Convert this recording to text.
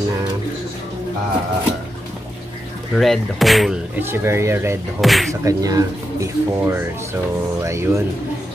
Na red hole, Echeveria red hole sa kanya before. So, ayun.